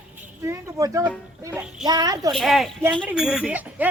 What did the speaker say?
வீங்கு போச்சா? இல்ல, யார் தொடைய? ஏய், எங்கடி வீங்குச்சு?